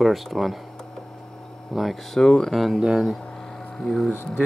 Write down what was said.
First one, like so, and then use